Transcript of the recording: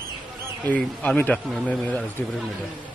এই আর্মিটা, মেয়েটা।